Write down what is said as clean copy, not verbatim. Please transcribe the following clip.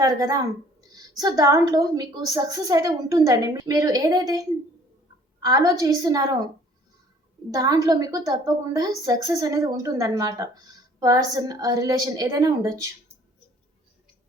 కదా, సో దాంట్లో మీకు సక్సెస్ అయితే ఉంటుందండి. మీరు ఏదైతే ఆలోచిస్తున్నారో దాంట్లో మీకు తప్పకుండా సక్సెస్ అనేది ఉంటుందన్నమాట. పర్సన్, రిలేషన్ ఏదైనా ఉండొచ్చు.